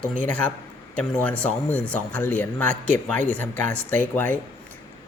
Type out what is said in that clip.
ตรงนี้นะครับจำนวน 22,000 เหรียญมาเก็บไว้หรือทำการ stake ไว้